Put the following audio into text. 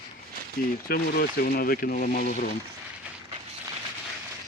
І в цьому році вона викинула мало грон.